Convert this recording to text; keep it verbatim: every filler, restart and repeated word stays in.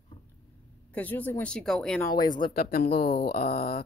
'Cause usually when she go in, I always lift up them little, uh,